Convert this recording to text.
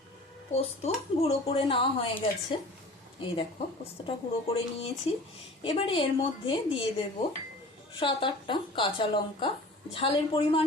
পোস্ত গুঁড়ো করে নেওয়া হয়ে গেছে। এই দেখো, পোস্তটা গুঁড়ো করে নিয়েছি। এবারে এর মধ্যে দিয়ে দেব 7-8টা কাঁচা লঙ্কা। ঝালের পরিমাণ।